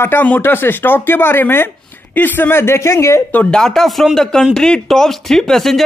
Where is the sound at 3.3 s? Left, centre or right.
Centre.